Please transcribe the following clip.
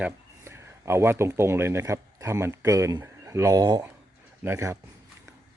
ครับ เอาว่าตรงๆเลยนะครับ ถ้ามันเกินล้อ นะครับ